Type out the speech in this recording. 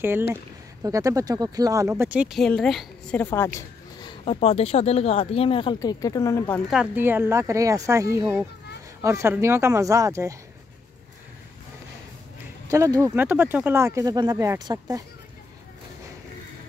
खेल लें। तो कहते बच्चों को खिला लो, बच्चे ही खेल रहे सिर्फ आज। और पौधे शौधे लगा दिए, मेरे ख्याल क्रिकेट उन्होंने बंद कर दी है। अल्लाह करे ऐसा ही हो और सर्दियों का मज़ा आ जाए। चलो धूप में तो बच्चों को ला के तो बंदा बैठ सकता है।